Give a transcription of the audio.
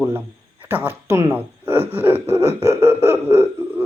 করলাম, একটা আর্তনাদ।